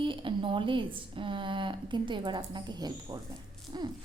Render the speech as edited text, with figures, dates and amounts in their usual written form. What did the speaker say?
Knowledge কিন্তু এবার আপনাকে হেল্প করবে।